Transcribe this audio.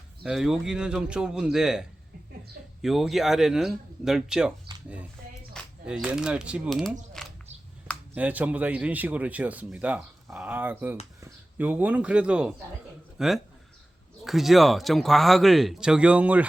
예, 여기는 좀 좁은데 여기 아래는 넓죠. 예. 예, 옛날 집은 예, 전부 다 이런 식으로 지었습니다. 아, 요거는 그래도 예? 그죠? 좀 과학을 적용을.